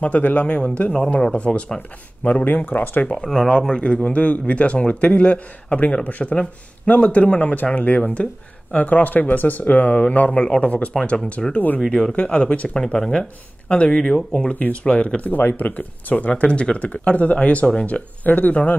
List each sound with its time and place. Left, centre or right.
0.0 s a man's voice: left
2.2 s speech: left
3.3 s a man's voice: centre
11.0 s a man's voice: centre
15.3 s a man's voice: left